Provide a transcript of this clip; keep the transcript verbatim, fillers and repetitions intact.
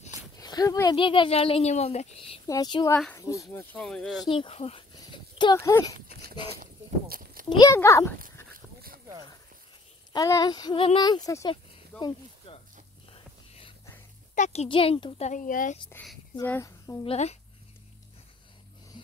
Próbuję biegać, ale nie mogę. Ja siła znikła. Trochę biegam. Ale wymęczę się. Taki dzień tutaj jest, że w ogóle.